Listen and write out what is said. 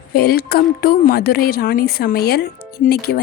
Welcome to Madurai Rani சமையல். இன்றைக்கி.